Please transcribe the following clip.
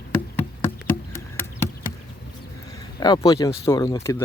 А потім в сторону кидаю.